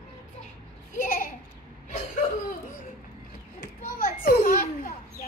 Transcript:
Yeah. Pomoć.